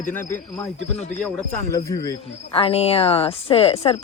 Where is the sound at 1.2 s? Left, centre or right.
Centre.